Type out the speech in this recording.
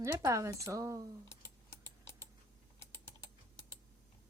Re ba va so.